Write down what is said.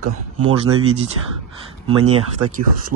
Можно видеть мне в таких условиях.